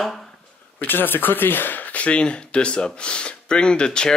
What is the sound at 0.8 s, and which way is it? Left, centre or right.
Speech, left.